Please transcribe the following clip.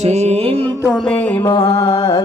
তুমি মহান।